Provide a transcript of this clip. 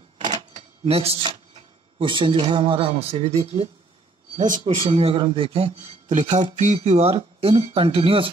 Next question जो है हमारा, हम उसे भी देख ले। नेक्स्ट क्वेश्चन में अगर हम देखें तो लिखा है PQR in continuous.